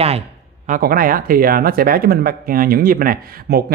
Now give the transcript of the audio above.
Còn cái này á, thì nó sẽ báo cho mình những nhịp này nè.